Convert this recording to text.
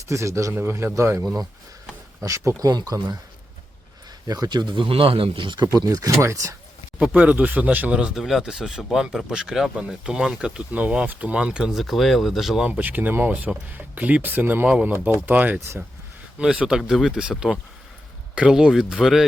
Тисяч навіть не виглядає, воно аж покомкане. Я хотів двигуна глянути, що капот не відкривається. Попереду все почали роздивлятися, ось бампер пошкрябаний, туманка тут нова, в туманки он заклеїли, навіть лампочки нема, ось кліпси нема, вона болтається. Ну, якщо так дивитися, то крило від дверей.